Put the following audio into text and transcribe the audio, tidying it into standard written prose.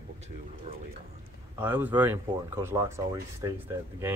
To early on? It was very important. Coach Locks always states that the game